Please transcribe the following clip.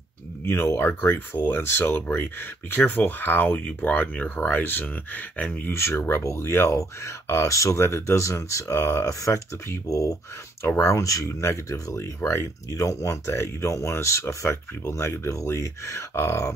You know, are grateful and celebrate. Be careful how you broaden your horizon and use your rebel yell so that it doesn't affect the people around you negatively, right? You don't want that. You don't want to affect people negatively.